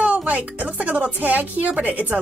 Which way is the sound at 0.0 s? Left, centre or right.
Right.